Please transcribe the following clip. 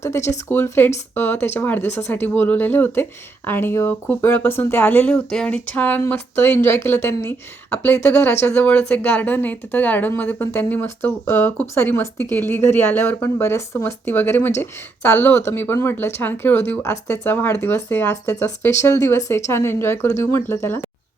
तर त्याचे school friends त्याच्या वाढदिवसासाठी बोलवलेले होते आणि खूप वेळापासून ते आलेले होते आणि छान मस्त एन्जॉय केलं त्यांनी. आपल्या इथं घराच्या जवळच एक गार्डन आहे, तिथं गार्डनमध्ये पण त्यांनी मस्त खूप सारी मस्ती केली. घरी आल्यावर पण बऱ्याच मस्ती वगैरे म्हणजे चाललं होतं. मी पण म्हटलं छान खेळू देऊ, आज त्याचा वाढदिवस आहे, आज त्याचा स्पेशल दिवस आहे, छान एन्जॉय करू देऊ म्हटलं त्याला.